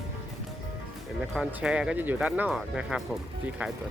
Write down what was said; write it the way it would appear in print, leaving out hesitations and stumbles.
นครแชร์ก็จะอยู่ด้านนอกนะครับผมที่ขายตั๋ว